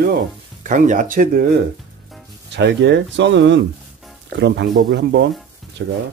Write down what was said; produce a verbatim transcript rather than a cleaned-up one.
각 야채들 잘게 써는 그런 방법을 한번 제가.